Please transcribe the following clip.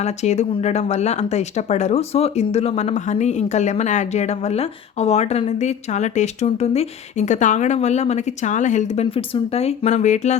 చేదుగా ఉండడం వల్ల అంత ఇష్టపడరు. సో ఇందులో మనం హనీ ఇంకా లెమన్ యాడ్ చేయడం వల్ల ఆ వాటర్ అనేది చాలా టేస్ట్ ఉంటుంది. ఇంకా తాగడం వల్ల మనకి చాలా హెల్త్ బెనిఫిట్స్ ఉంటాయి. మనం వెయిట్ లాస్.